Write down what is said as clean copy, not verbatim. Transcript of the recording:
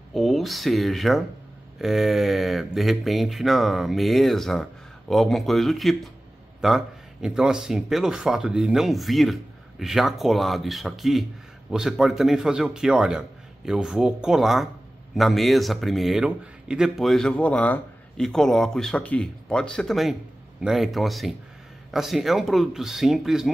Ou seja, de repente na mesa ou alguma coisa do tipo, tá? Então assim, pelo fato de não vir já colado isso aqui, você pode também fazer o que? Olha, eu vou colar na mesa primeiro e depois eu vou lá e coloco isso aqui. Pode ser também, né? Então assim, é um produto simples.